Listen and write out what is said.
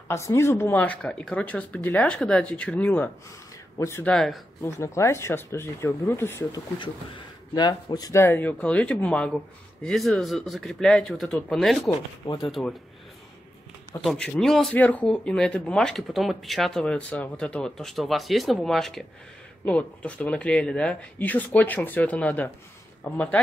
А снизу бумажка. И, короче, распределяешь, когда эти чернила, вот сюда их нужно класть. Сейчас, подождите, я уберу тут всю эту кучу. Да, вот сюда ее кладете бумагу. Здесь закрепляете вот эту вот панельку, вот эту вот. Потом чернила сверху, и на этой бумажке потом отпечатывается вот это вот, то, что у вас есть на бумажке. Ну вот, то, что вы наклеили, да. И еще скотчем все это надо обмотать.